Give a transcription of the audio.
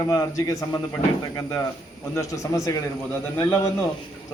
ಅರ್ಜಿಗೆ ಸಂಬಂಧಪಟ್ಟಿರ್ತಕ್ಕಂಥ ಒಂದಷ್ಟು ಸಮಸ್ಯೆಗಳಿರ್ಬೋದು, ಅದನ್ನೆಲ್ಲವನ್ನು.